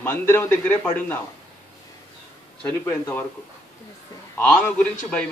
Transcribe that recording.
మందిరం దగ్గరే పడింది ఆమె చనిపోయేంత వరకు. ఆమె గురించి బైబిల్.